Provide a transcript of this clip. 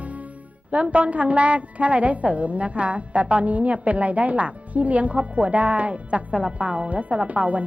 เริ่มต้นครั้งแรกแค่รายได้เสริมนะคะ แต่ตอนนี้เนี่ยเป็นรายได้หลักที่เลี้ยงครอบครัวได้จากซาลาเปาและซาลาเปาวัน